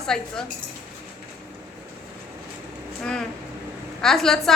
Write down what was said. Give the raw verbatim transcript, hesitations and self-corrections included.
असायचं. हम्म. असलाच.